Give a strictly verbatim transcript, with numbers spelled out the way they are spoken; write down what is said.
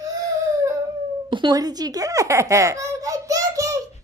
What did you get?